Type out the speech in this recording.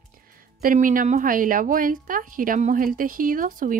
Terminamos ahí la vuelta, giramos el tejido, subimos.